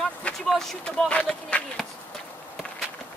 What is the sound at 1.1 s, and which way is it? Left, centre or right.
Speech, left.